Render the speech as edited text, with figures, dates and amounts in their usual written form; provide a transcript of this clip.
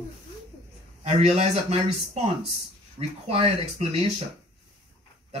I realized that my response required explanation, that